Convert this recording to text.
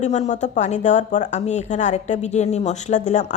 পরিমাণ মতো পানি দেওয়ার পর আমি এখানে আরেকটা বিরিয়ানি মশলা দিলাম।